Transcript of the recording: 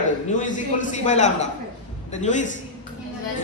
Nu is equal C by lambda. అంటే new is.